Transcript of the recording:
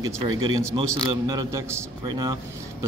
It's very good against most of the meta decks right now. But